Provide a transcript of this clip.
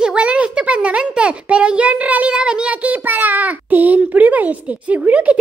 Y huelen estupendamente, pero yo en realidad venía aquí para... Ten, prueba este. Seguro que te